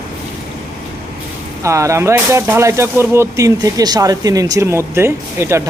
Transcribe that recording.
আর আমরা এটা ঢালাইটা করব 3 থেকে 3.5 ইঞ্চির মধ্যে। এটা।